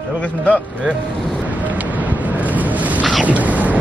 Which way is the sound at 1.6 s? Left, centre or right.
Right.